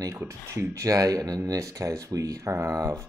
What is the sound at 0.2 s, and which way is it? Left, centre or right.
Speech, right.